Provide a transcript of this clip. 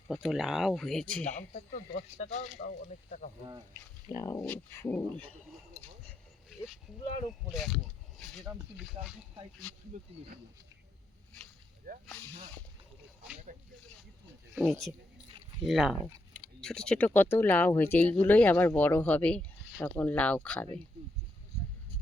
কত লাউ হয়েছে, লাউ ফুল। নিচে লাউ, ছোট ছোট কত লাউ হয়েছে। এইগুলোই আবার বড় হবে, তখন লাউ খাবে।